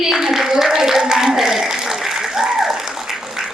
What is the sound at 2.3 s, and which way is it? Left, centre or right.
Applause, centre.